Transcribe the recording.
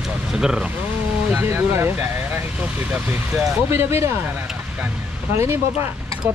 Seger. Oh, ini gula ya. Daerah itu beda-beda. Oh, beda-beda. Cara racikannya. Kali ini Bapak.